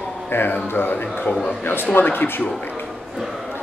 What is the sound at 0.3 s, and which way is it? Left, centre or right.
Speech, left.